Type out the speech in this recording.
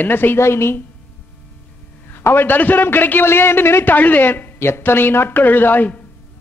என்ன செய்தாய் நீ? அவள் தரிசனம் கிடைக்கவில்லையே என்று நினைத்து அழுதேன். எத்தனை நாட்கள் அழுதாய்?